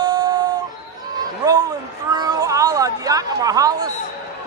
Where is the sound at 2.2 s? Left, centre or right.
Centre.